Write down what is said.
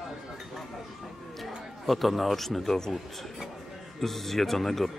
Oto naoczny dowód zjedzonego